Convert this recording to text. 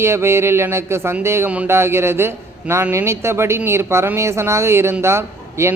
பெயரில் எனக்கு சந்தேகம் உண்டாகிறது. நான் நினைத்தபடி நீர் பரமேசனாக இருந்தால் என்